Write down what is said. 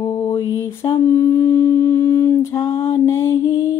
कोई समझा नहीं।